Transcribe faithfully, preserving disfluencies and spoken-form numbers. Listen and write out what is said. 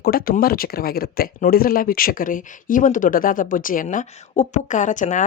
ಕೂಡ ತುಂಬ ರುಚಿಕರವಾಗಿರುತ್ತೆ. ನೋಡಿದ್ರಲ್ಲ ವೀಕ್ಷಕರೇ, ಈ ಒಂದು ದೊಡ್ಡದಾದ ಬೊಜ್ಜೆಯನ್ನು ಉಪ್ಪು ಖಾರ ಚೆನ್ನಾಗಿ.